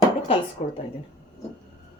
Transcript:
ಕಲಿಸ್ಕೊಳ್ತಾ ಇದ್ದೀನಿ.